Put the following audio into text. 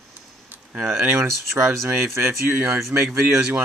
Anyone who subscribes to me, if you make videos you want.